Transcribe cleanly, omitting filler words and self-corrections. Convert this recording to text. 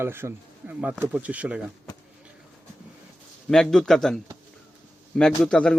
Collection মাত্র 2500 টাকা। মেঘদূত কাতান, মেঘদূত কাতান।